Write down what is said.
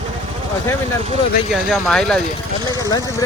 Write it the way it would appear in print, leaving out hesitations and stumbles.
Seminar પૂરો થઈ ગયો છે, આમાં હાયલા છે, એટલે કે લંચ.